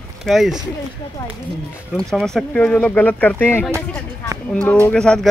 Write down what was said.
Guys तुम समझ सकते हो जो लोग गलत करते हैं उन लोगों के साथ।